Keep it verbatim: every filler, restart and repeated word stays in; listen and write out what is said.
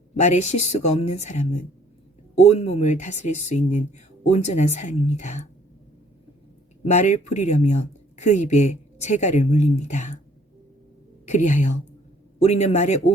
말에 실수가 없는 사람은 온 몸을 다스릴 수 있는 온전한 사람입니다. 말을 부리려면 그 입에 재갈을 물립니다. 그리하여 우리는 말의